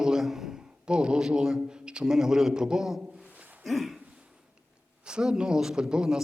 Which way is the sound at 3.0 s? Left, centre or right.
Right.